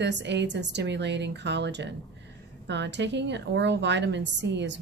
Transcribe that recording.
This aids in stimulating collagen. Taking an oral vitamin C is